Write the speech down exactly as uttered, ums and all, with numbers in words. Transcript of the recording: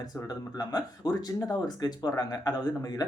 சொல்றது மட்டும் இல்லாம ஒரு சின்னதா ஒரு ஸ்கெட்ச் போடுறாங்க. அதாவது நம்ம.